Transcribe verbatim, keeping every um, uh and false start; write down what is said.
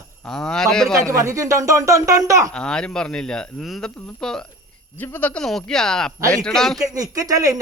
പബ്ലിക്കായിട്ട് ആരെ പറഞ്ഞു? പറഞ്ഞിട്ടുണ്ടോ? ഉണ്ടോ, ഉണ്ടോ, ഉണ്ടോ, ഉണ്ടോ? ആരും പറഞ്ഞില്ല. എന്താ ഇതിപ്പോ ഇജ്ജിപ്പോ ഇതൊക്കെ നോക്കിയാ ആ, ഇക്ക- ഇക്ക- ഇക്കറ്റല്ലേ.